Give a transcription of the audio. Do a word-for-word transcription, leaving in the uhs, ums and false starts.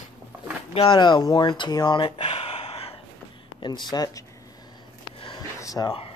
Got a warranty on it and such. So.